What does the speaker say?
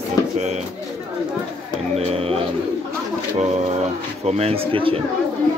And for men's kitchen.